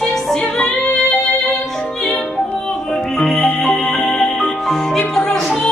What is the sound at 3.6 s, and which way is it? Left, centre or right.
Music, centre.